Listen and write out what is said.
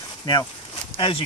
Now, as you